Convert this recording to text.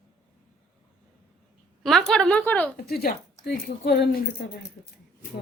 মা করো, মা করো। তুই যা, তুই করে নিলে তবে আমি করতে।